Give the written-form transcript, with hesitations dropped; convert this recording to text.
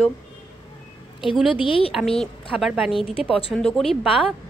এগুলো দিয়েই আমি খাবার বানিয়ে দিতে পছন্দ করি বা।